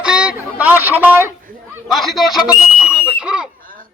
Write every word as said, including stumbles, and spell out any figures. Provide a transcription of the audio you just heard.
তার সময় বাঁশি দেওয়ার সাথে সাথে শুরু হবে, শুরু।